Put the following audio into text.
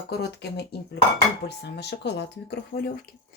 Короткими імпульсами шоколад в мікрохвильовці.